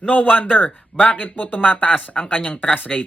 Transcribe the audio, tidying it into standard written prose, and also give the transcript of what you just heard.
No wonder bakit po tumataas ang kanyang trust rating.